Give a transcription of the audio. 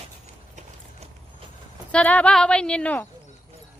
चला भावा बहिणींनो.